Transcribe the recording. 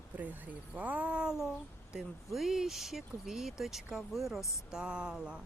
Пригрівало, тим вище квіточка виростала.